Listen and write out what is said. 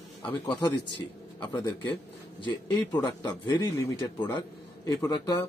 আমি কথা দিচ্ছি আপনাদেরকে যে এই প্রোডাক্টটা very limited product. এই প্রোডাক্টটা